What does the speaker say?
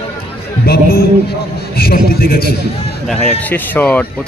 Bablu shot দিতে গেছে। দেখা যাক শেষ শট।